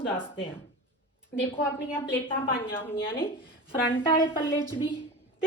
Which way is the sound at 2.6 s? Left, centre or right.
Centre.